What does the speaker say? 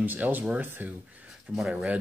Ellsworth, who, from what I read,